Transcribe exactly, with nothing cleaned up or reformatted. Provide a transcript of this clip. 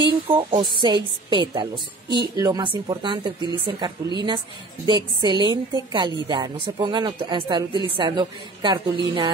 Cinco o seis pétalos. Y lo más importante, utilicen cartulinas de excelente calidad. No se pongan a estar utilizando cartulinas.